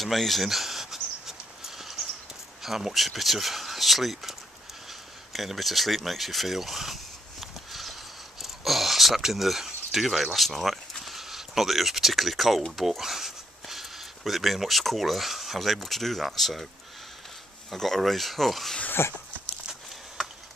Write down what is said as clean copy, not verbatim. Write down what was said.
Amazing how much a bit of sleep, getting a bit of sleep makes you feel. Oh, I slept in the duvet last night. Not that it was particularly cold, but with it being much cooler, I was able to do that. So I got a raise. Oh.